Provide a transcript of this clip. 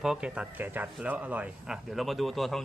เพราะแกตัดแก่จัดแล้วอร่อยอ่ะเดี๋ยวเรามาดูตัวทอง